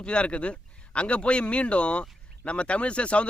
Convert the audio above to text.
தான் இருக்குது. அங்கே போய் மீண்டும் நம்ம தமிழிசை.